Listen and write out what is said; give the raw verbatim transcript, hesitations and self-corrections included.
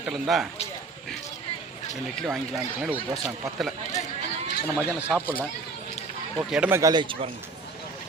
இருந்தால் ரெண்டு இட்லி வாங்கிக்கலான்னு ஒரு தோசை வாங்க பத்தலை, ஏன்னா மத்தியானம் சாப்பிடல. ஓகே, இடமே காலி ஆயிடுச்சு பாருங்கள்.